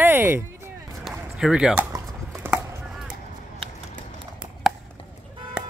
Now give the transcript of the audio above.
Hey! Here we go.